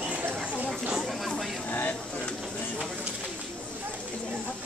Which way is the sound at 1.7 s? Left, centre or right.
Left.